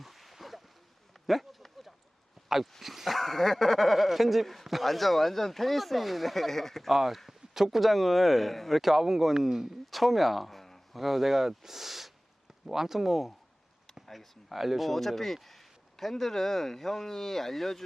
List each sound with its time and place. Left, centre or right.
0.0 s a sound: centre
2.8 s speech: centre
6.7 s speech: centre
9.9 s a sound: centre
11.0 s speech: centre
14.9 s speech: centre